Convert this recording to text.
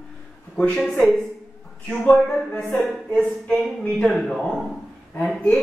The question says, cuboidal vessel is 10 meter long and 8